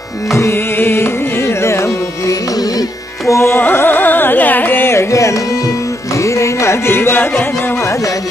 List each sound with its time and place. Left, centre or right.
0.3 s carnatic music: left
0.7 s carnatic music: left
3.3 s music: left
3.6 s carnatic music: left
5.1 s music: left